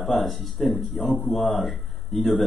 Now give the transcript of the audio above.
Pas un système qui encourage l'innovation.